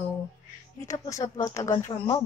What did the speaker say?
Dito po sa Plotagon for Mobile.